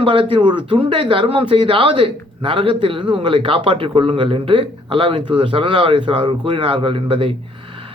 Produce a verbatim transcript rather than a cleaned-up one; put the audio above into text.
பழத்தின் ஒரு துண்டை தர்மம் செய்தாவது நரகத்திலிருந்து உங்களை காப்பாற்றிக் கொள்ளுங்கள் என்று அல்லாஹ்வின் தூதர் ஸல்லல்லாஹு அலைஹி வஸல்லம் அவர்கள் கூறினார்கள் என்பதை.